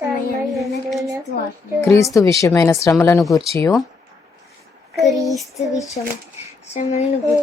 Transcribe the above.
క్రీస్తు విషయమైన శ్రమలను గూర్చియు, క్రీస్తు విషయం శ్రమలను.